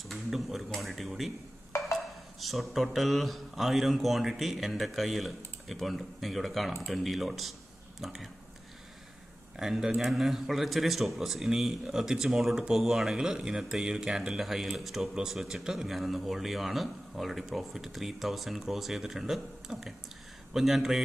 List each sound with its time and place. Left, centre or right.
0.1 s a man's voice: centre
1.7 s a sound: left
2.4 s speech: centre
9.6 s speech: centre